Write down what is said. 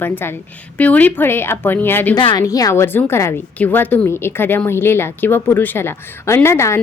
पण चालेल. पिवळी फळे आपण या दान ही आवर्जून करावी किंवा तुम्ही एखाद्या महिलेला किंवा पुरुषाला अन्नदान.